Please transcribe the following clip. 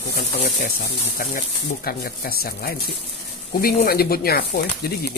Bukan pengetesan, bukan ngetes yang lain sih. Ku bingung nak nyebutnya apa ya. Jadi gini.